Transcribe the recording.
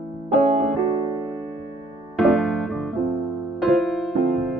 (no speech)